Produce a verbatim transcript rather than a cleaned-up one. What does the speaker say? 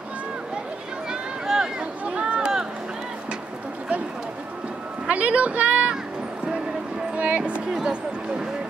Allez Laura! Ouais, est-ce que je danse pas trop?